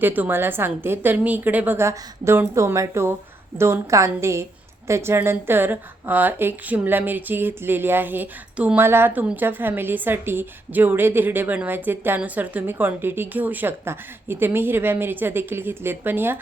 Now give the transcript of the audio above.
ते तुम्हाला सांगते. तर मी इकडे बघा 2 टोमॅटो, 2 कांदे, त्याच्यानंतर एक शिमला मिरची घेतलेली आहे. तुम्हाला तुमच्या फॅमिलीसाठी जेवढे धिरडे बनवायचे त्यानुसार तुम्ही क्वांटिटी घेऊ शकता. इथे मी हिरव्या मिरच्या देखील घेतलेत, पण ह्या.